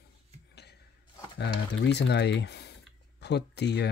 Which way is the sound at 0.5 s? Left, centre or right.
Left.